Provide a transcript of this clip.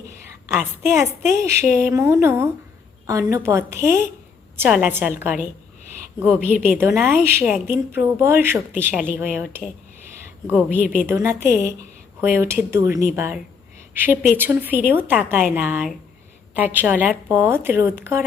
আস্তে আস্তে সে মনও অন্য পথে চলাচল করে। গভীর বেদনায় সে একদিন প্রবল শক্তিশালী হয়ে ওঠে। গভীর বেদনাতে হয়ে ওঠে দুর্নিবার। সে পেছন ফিরেও তাকায় না আর। তার চলার পথ রোধ করা।